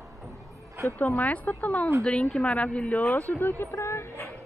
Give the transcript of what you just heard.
Eu tô mais pra tomar um drink maravilhoso do que pra.